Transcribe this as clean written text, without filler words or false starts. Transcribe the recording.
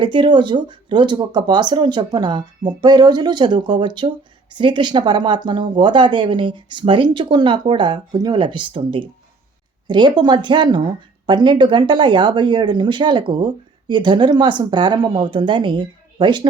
ప్రతిరోజు రోజుకొక్క పాసురం చొప్పున 30 రోజులు చదువుకోవచ్చు. శ్రీకృష్ణ పరమాత్మను, గోదాదేవిని స్మరించుకున్నా కూడా పుణ్యం లభిస్తుంది. రేపు మధ్యాహ్నం 12:57 ఈ ధనుర్మాసం ప్రారంభమవుతుందని వైష్ణవ.